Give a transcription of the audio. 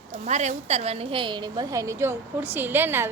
તો મારે ઉતારવાની હે એની બધાની. જો હું ખુરશી લેને આવી.